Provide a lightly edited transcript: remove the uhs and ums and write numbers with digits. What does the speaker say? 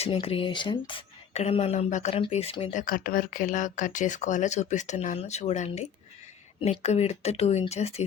Creations. ఇక్కడ మనం buckram piece మీద కట్ వర్క్ ఎలా కట్ చేసుకోవాలో చూపిస్తున్నాను, చూడండి. Neck width 2 inches.